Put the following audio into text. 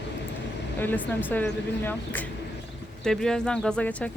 Öylesine mi söyledi bilmiyorum. Debriyajdan gaza geçerken.